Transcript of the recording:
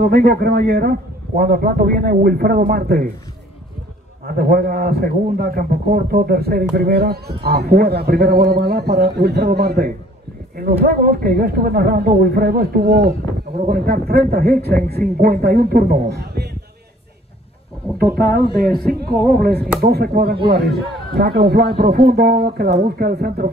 Domingo Cremallera, cuando al plato viene Wilfredo Marte. Marte juega segunda, campo corto, tercera y primera, afuera, primera bola mala para Wilfredo Marte. En los juegos que yo estuve narrando, Wilfredo logró conectar 30 hits en 51 turnos. Un total de 5 dobles y 12 cuadrangulares. Saca un fly profundo que la busca el centro.